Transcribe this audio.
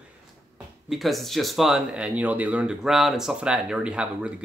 because it's just fun, and you know, they learn the ground and stuff like that, and they already have a really good